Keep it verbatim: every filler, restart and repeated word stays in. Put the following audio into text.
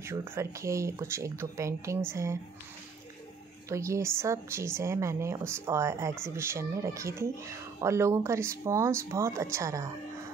Jute work है, ये कुछ एक दो पेंटिंग्स हैं। तो ये सब चीज़ें मैंने उस एग्ज़िबिशन में रखी थी और लोगों का रिस्पॉन्स बहुत अच्छा रहा।